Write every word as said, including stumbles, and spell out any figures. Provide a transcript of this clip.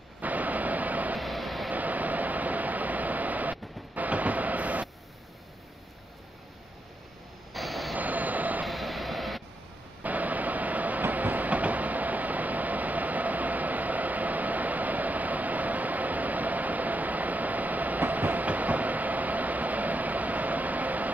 (no speech)